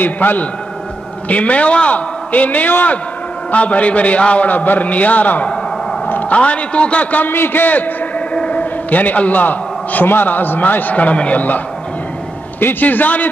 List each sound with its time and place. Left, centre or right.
0.0 s a man's voice: left
1.3 s a man's voice: left
7.2 s a man's voice: left